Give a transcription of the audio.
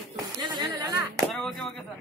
Sir, okay okay sir.